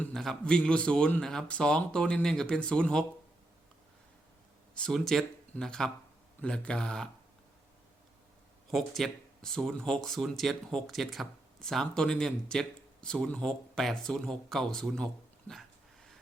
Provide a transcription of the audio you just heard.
นะครับ วิ่งรูด0นะครับ2ตัวเน้นๆก็เป็น 06 07 นะครับ แล้วก็67 06 07 67 ครับ 3 ตัวเน้นๆ706 806 906นะ